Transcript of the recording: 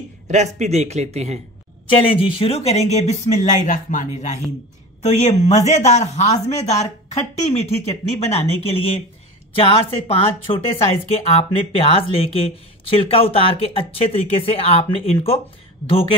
Recipe देख लेते हैं। चलें जी, शुरू करेंगे। बिस्मिल्लाहिर्रहमानिर्रहीम। तो ये मज़ेदार हाजमेदार खट्टी मीठी चटनी बनाने के लिए 4 से 5 छोटे साइज के आपने प्याज लेके छिलका उतार के अच्छे तरीके से आपने इनको धो के।